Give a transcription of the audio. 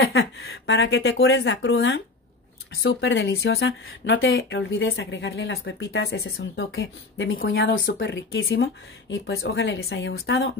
Para que te cures la cruda. Súper deliciosa. No te olvides agregarle las pepitas. Ese es un toque de mi cuñado súper riquísimo. Y pues ojalá les haya gustado.